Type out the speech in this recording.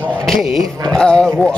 Keith,